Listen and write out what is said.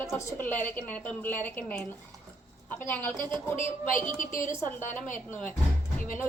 കുറച്ച് പിള്ളേരൊക്കെ ഉണ്ടായിരുന്നു, പെൺപിള്ളേരൊക്കെ ഉണ്ടായിരുന്നു. അപ്പം ഞങ്ങൾക്കൊക്കെ കൂടി വൈകി കിട്ടിയൊരു സന്താനമായിരുന്നു ഇവൻ. ഇവൻ.